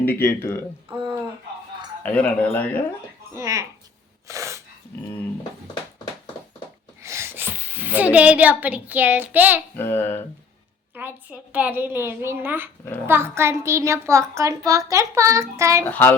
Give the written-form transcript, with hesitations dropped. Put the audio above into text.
Syndicate. అదేనా dialogue? నేను అప్పటికి వెళ్తే అది చెప్పారు, నేను విన్నా. పాప్కార్న్ తిన, popcorn, popcorn, popcorn.